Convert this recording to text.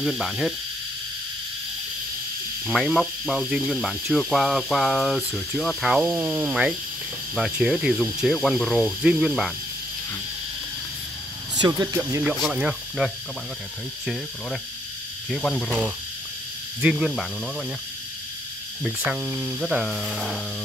Nguyên bản hết. Máy móc bao zin nguyên bản, chưa qua sửa chữa tháo máy. Và chế thì dùng chế One Pro zin nguyên bản. Siêu tiết kiệm nhiên liệu các bạn nhé. Đây các bạn có thể thấy chế của nó đây, chế One Pro zin nguyên bản của nó các bạn nhé. Bình xăng rất là